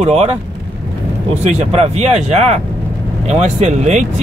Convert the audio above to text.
Hora. Ou seja, para viajar é um excelente.